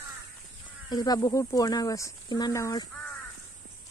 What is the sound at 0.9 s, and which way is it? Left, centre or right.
Speech, centre.